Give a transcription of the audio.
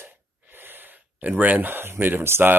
And ran many different styles.